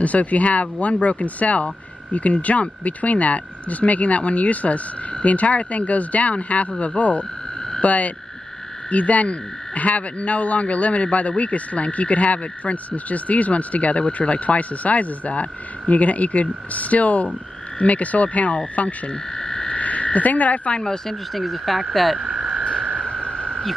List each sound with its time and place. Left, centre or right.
0.0 s a man's voice: left
7.8 s frog: left
8.9 s a man's voice: left
19.3 s frog: centre
19.7 s frog: left
21.1 s frog: centre
22.2 s frog: right
22.7 s a sound: left